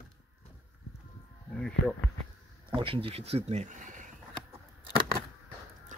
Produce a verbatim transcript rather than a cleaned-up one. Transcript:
Ну, еще очень дефицитные.